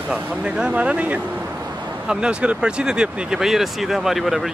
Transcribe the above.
था। हमने कहा हमारा नहीं है, हमने उसको पर्ची दे दी अपनी कि भाई ये रसीद है हमारी, whatever।